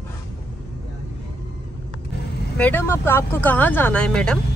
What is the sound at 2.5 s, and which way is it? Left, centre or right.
A woman's voice, centre.